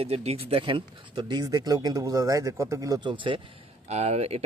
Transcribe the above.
এই যে ডিস্ক দেখেন, তো ডিস্ক দেখলেও কিন্তু বোঝা যায় যে কত কিলো চলছে। আর এটা।